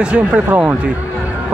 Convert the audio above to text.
Sempre pronti.